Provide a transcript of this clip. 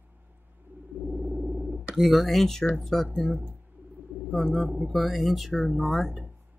You gonna answer so I can. Oh no, you gonna answer or not?